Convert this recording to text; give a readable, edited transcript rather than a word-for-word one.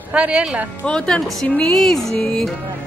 Χάρη, έλα. Όταν ξυνίζει.